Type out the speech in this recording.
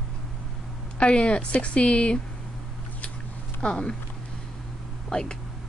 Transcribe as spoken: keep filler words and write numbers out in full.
I sixty, um, like.